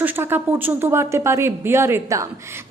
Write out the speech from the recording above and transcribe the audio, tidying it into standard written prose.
টাকা পর্যন্ত বাড়তে পারে বিয়ারের দাম।